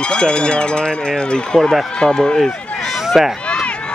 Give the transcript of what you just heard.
7-yard line, and the quarterback for Carrboro is sacked.